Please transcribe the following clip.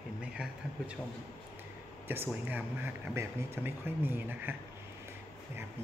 เห็นไหมคะท่านผู้ชม จะสวยงามมากนะแบบนี้จะไม่ค่อยมีนะคะ แบบ